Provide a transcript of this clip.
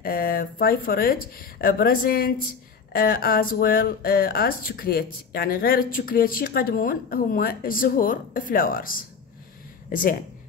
Favorite present as well as chocolate، يعني غير الشوكليت شي يقدمون؟ هم الزهور، flowers. زين.